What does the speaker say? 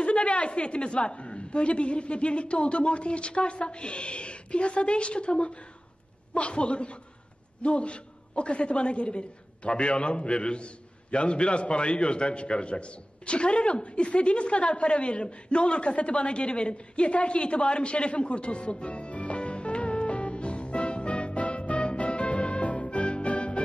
Bizim de bir haysiyetimiz var. Böyle bir herifle birlikte olduğum ortaya çıkarsa piyasada iş tutamam. Mahvolurum. Ne olur o kaseti bana geri verin. Tabii anam, veririz. Yalnız biraz parayı gözden çıkaracaksın. Çıkarırım. İstediğiniz kadar para veririm. Ne olur kaseti bana geri verin. Yeter ki itibarım, şerefim kurtulsun.